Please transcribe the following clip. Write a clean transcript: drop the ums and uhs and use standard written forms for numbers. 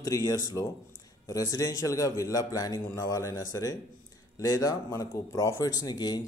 3 ఇయర్స్లో రెసిడెన్షియల్గా villa planning ఉన్న వాళ్ళైనా సరే, లేదా మనకు ప్రాఫిట్స్ని గెయిన్.